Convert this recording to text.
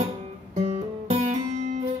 (no speech)